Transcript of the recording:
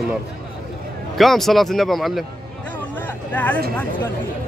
النهارده. كام صلاة النبي يا معلم؟ لا والله لا عليك ما حدش قال فيه.